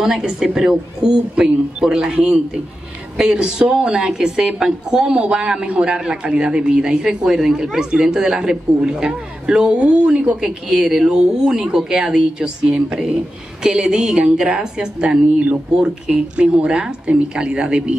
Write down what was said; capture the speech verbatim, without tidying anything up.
Que se preocupen por la gente, personas que sepan cómo van a mejorar la calidad de vida. Y recuerden que el presidente de la República lo único que quiere, lo único que ha dicho siempre es que le digan gracias, Danilo, porque mejoraste mi calidad de vida.